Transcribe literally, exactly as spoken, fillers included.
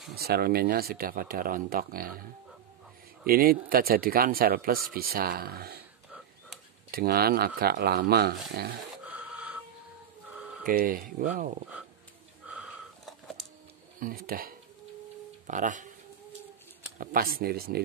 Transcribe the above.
Sel minnya sudah pada rontok ya. Ini kita jadikan sel plus bisa dengan agak lama ya. Oke, wow. Ini sudah parah, lepas sendiri-sendiri.